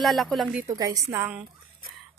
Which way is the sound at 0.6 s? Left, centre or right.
Right.